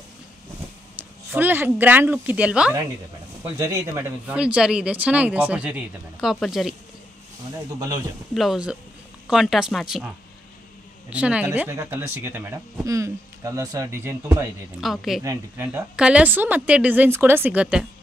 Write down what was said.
Full grand look ಇದೆಯಲ್ವಾ? Grand ಇದೆ madam, full ಜರಿ ಇದೆ ಮೇಡಮ್ ಇದು. ಫುಲ್ ಜರಿ ಇದೆ, ಚೆನ್ನಾಗಿದೆ ಸರ್. ಕಾಪರ್ ಜರಿ ಇದೆ ಮೇಡಮ್. ಕಾಪರ್ ಜರಿ. ಆಮೇಲೆ ಇದು blouse. Blouse contrast matching. ಚೆನ್ನಾಗಿದೆ. ಬೇಕಾ ಕಲರ್ ಸಿಗುತ್ತೆ madam. Colours design ತುಂಬಾ ಇದೆ. Different different colours ಮತ್ತೆ ಡಿಸೈನ್ಸ್ ಕೂಡ ಸಿಗುತ್ತೆ.